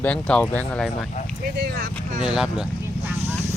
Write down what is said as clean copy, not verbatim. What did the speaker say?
แบงค์เก่าแบงค์อะไรมา ไม่ได้รับ ไม่ได้รับเลย สั่งเหรอ?